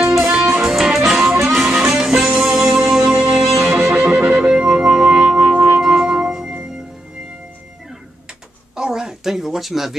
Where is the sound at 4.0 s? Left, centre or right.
Right.